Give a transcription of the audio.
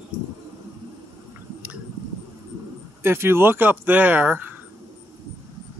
If you look up there,